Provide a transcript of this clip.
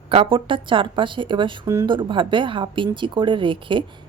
কাপড়টার চারপাশে এবার সুন্দরভাবে হাফ ইঞ্চি করে রেখে।